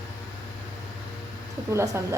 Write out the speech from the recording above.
तर तुला समजा.